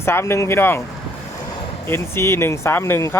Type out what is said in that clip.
31พี่น้อง NC 131ครับ